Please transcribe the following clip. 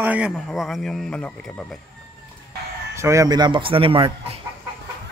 Ayan, hawakan yung manok. Ika, bye-bye. So, ayan, binabox na ni Mark.